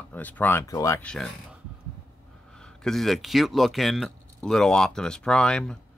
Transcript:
Optimus Prime collection. Because he's a cute looking little Optimus Prime.